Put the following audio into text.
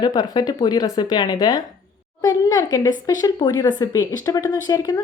ഒരു പെർഫെക്റ്റ് പൂരി റെസിപ്പിയാണിത്. അപ്പോൾ എല്ലാവർക്കും എന്റെ സ്പെഷ്യൽ പൂരി റെസിപ്പി ഇഷ്ടപ്പെട്ടെന്ന് വിചാരിക്കുന്നു.